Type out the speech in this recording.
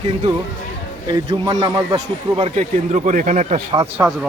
কিন্তু এই জুম্মার নামাজ বা শুক্রবারকে কেন্দ্র করে এখানে একটা সাজ সাজ রব।